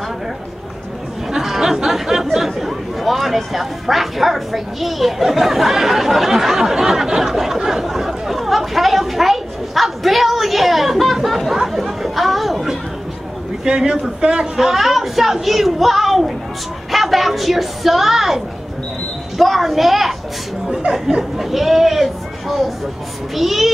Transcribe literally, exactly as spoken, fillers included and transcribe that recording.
Wanted to frack her for years. Okay, okay, a billion. Oh. We came here for facts, not Oh, so you won't. How about your son, Barnett? His pulse spews.